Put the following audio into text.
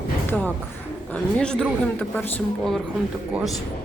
Так, між другим та першим поверхом також.